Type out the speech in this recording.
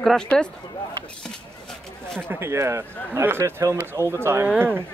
Краш-тест? Yeah, I test helmets all the time.